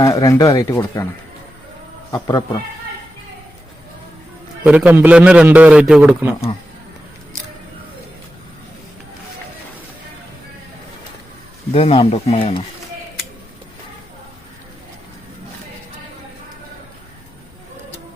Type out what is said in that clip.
രണ്ട് വെറൈറ്റി കൊടുക്കുകയാണ്, അപ്പുറം അപ്പുറം. ഒരു കമ്പിൽ തന്നെ രണ്ട് വെറൈറ്റി കൊടുക്കണം. ആ. ഇത് നാംഡോക്മയാണ്.